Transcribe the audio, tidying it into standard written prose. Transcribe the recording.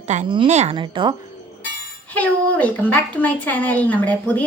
തന്നെയാണ് കേട്ടോ. Hello, welcome back to my channel. നമ്മുടെ പുതിയ